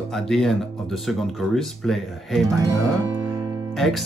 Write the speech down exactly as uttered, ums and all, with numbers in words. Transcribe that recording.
At the end of the second chorus, play a A minor, X.